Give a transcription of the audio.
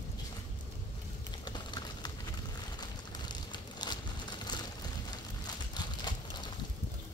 (no speech)